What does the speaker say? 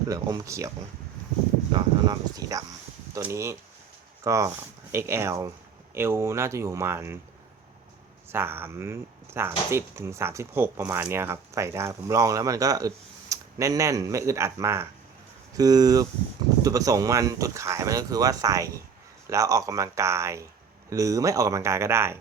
เหลืองอมเขียว เนาะข้างนอกเป็นสีดำตัวนี้ ก็ XL เอวน่าจะอยู่ประมาณ30ถึง36ประมาณเนี้ยครับใส่ได้ผมลองแล้วมันก็อึด แน่นๆ ไม่อึดอัดมาก คือ จุดประสงค์มันจุดขายมันก็คือว่าใส่ แล้วออกกำลังกาย หรือไม่ออกกำลังกายก็ได้